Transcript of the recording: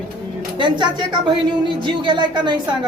त्यांच्याच एका बहिणीने जीव गेलाय का नाही सांगा.